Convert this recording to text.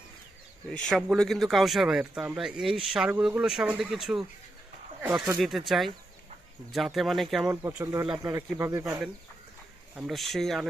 এই সবগুলো কিন্তু কাউসার ভাইয়ের। তো আমরা এই সারগুলো সম্বন্ধে কিছু তথ্য দিতে চাই, যাতে মানে কেমন, পছন্দ হলে আপনারা কিভাবে পাবেন, আমরা সেই।